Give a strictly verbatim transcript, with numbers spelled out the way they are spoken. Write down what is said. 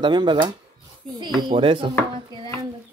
También, ¿verdad? Sí. Y por eso. Cómo va quedando.